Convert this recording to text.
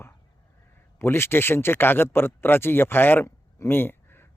Police स्टेशनचे कागदपत्राची FIR मी.